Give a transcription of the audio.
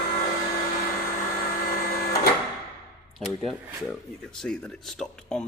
There we go. So you can see that it's stopped on